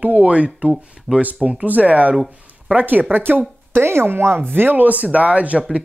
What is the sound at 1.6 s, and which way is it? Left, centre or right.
Speech, right.